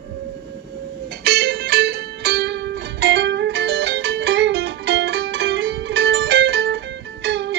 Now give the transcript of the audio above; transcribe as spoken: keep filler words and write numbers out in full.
(no speech)